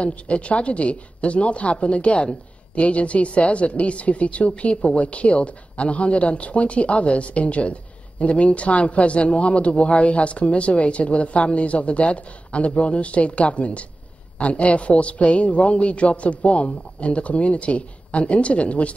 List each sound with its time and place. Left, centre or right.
0.0 s speech: left